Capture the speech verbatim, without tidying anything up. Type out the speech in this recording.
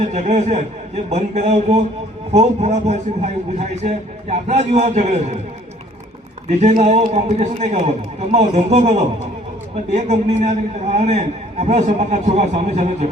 ઝઘડે છે એ બંધ કરાવજો. ખૂબ ખરાબ પરિસ્થિતિ થાય, ઊભી થાય છે કે આપણા જ યુવાનો ઝઘડે છે. ડીજે લાવો, કોમ્પિટિશન નહીં કરવાનું, કમાઓ, ધંધો કરો, પણ બે કંપનીના કારણે આપણા સમાજના છોકરા સામે સામે ઝઘડે.